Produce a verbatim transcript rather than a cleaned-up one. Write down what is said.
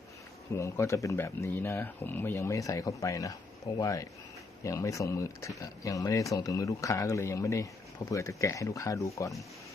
ห่วงก็จะเป็นแบบนี้นะ ผมไม่ยังไม่ใส่เข้าไปนะ เพราะว่า ยังไม่ส่งมือถึงยังไม่ได้ส่งถึงมือลูกค้าก็เลยยังไม่ได้เพราะเผื่อจะแกะให้ลูกค้าดูก่อน